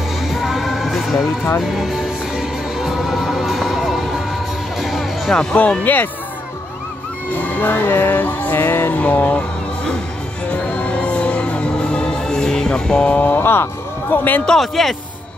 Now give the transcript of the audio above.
This is Mary Tan. Yeah, boom, yes! Yes, and more. Singapore. Ah, Coke Mentos, yes!